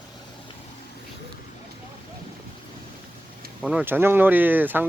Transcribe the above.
오늘 저녁놀이 상.